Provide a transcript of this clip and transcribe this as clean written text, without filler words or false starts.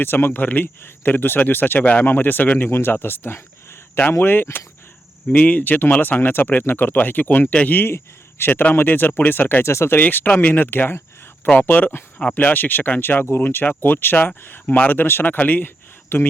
चमक भरली तरी दुसऱ्या दिवसाच्या व्यायामामध्ये सगळं निघून जात असतं. त्यामुळे मी जे तुम्हाला सांगण्याचा प्रयत्न करतो आहे की कोणत्याही क्षेत्रामध्ये जर पुढे सरकायचं असेल तर एक्स्ट्रा मेहनत घ्या. प्रॉपर आपल्या शिक्षकांच्या, गुरूंच्या, कोचच्या मार्गदर्शनाखाली तुम्ही.